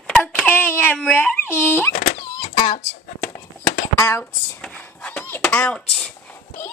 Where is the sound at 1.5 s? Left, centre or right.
Left.